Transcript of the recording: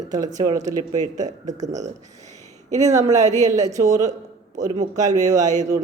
തിളച്ച വെള്ളത്തിൽ ഇപ്പോൾ ഇട്ട് എടുക്കുന്നത്. ഇനി നമ്മൾ അരിയല്ല, ചോറ് ഒരു മുക്കാൽ വേവ് ആയതുകൊണ്ട്.